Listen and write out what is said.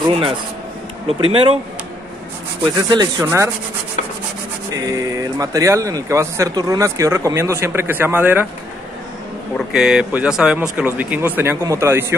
Runas. Lo primero, pues, es seleccionar el material en el que vas a hacer tus runas, que yo recomiendo siempre que sea madera, porque pues ya sabemos que los vikingos tenían como tradición.